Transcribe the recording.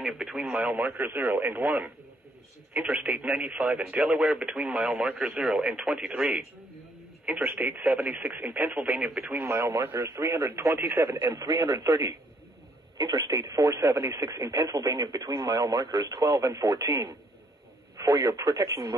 Between mile marker 0 and 1. Interstate 95 in Delaware between mile marker 0 and 23. Interstate 76 in Pennsylvania between mile markers 327 and 330. Interstate 476 in Pennsylvania between mile markers 12 and 14. For your protection,